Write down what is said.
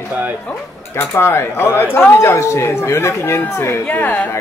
Bye. Oh. Kanpai. Oh, I told you that was cheers. We were looking into the